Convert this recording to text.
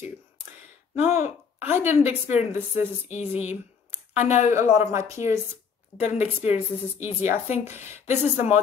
Now, I didn't experience this as easy. I know a lot of my peers didn't experience this as easy. I think this is the